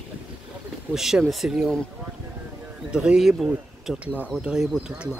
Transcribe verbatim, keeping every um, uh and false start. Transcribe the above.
والشمس اليوم تغيب وتطلع وتغيب وتطلع.